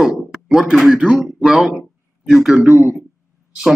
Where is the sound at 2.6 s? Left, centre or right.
Right.